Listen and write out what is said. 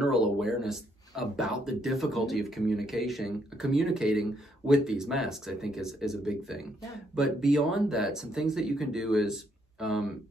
Awareness about the difficulty of communicating with these masks, I think is a big thing. Yeah. But beyond that, some things that you can do is